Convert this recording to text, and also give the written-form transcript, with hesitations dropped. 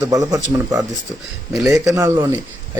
బలపరచమని ప్రార్థిస్తూ మీ లేఖనాల్లోని.